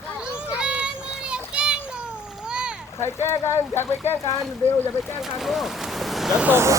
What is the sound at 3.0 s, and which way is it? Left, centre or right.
Speech, left.